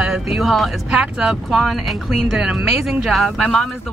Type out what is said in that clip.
The U-Haul is packed up. Quan and Clean did an amazing job. My mom is the